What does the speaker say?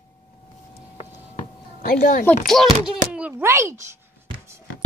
I'm done. My with rage.